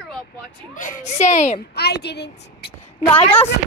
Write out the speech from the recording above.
Grew up watching those. Same. I didn't. No, I got.